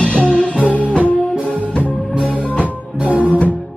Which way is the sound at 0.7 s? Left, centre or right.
Right.